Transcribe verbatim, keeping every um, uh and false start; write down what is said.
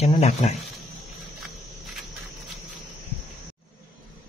Cho nó đặc lại.